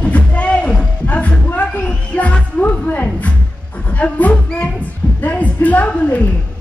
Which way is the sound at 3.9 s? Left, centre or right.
Left.